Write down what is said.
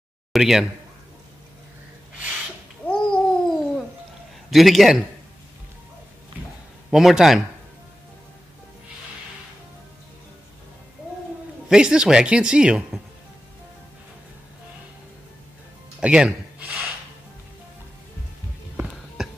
Do it again. Ooh. Do it again. One more time. Face this way. I can't see you. Again.